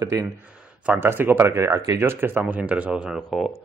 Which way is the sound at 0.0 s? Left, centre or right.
Right.